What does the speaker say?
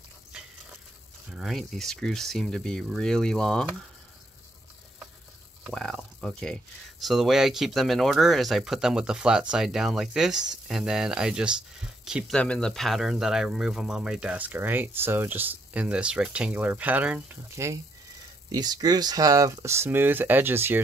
Alright, these screws seem to be really long. Wow, okay. So the way I keep them in order is I put them with the flat side down like this, and then I just keep them in the pattern that I remove them on my desk, alright? So just in this rectangular pattern, okay? These screws have smooth edges here,